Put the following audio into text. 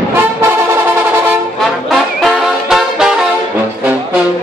(no speech)